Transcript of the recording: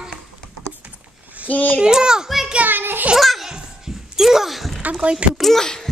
You need to go. We're gonna hit this. I'm going poopy.